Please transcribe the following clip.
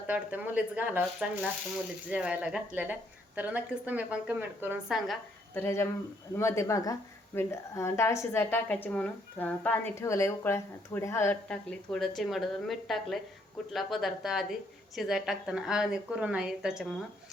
वाटतं मुलीच घालावं, चांगलं असतं मुलीच जेवायला घातलेल्या. तर नक्कीच तुम्ही पण कमेंट करून सांगा. तर ह्याच्यामध्ये बघा, मी डाळ शिजाय टाकायची म्हणून पाणी ठेवलं आहे उकळा, थोडी हळद टाकली, थोडं चिमट मीठ टाकलं आहे. कुठला पदार्थ आधी शिजाय टाकताना आळणी करू नये त्याच्यामुळं.